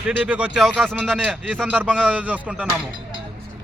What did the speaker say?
టీడీపీకి వచ్చే అవకాశం ఉందని ఈ సందర్భంగా చూసుకుంటున్నాము.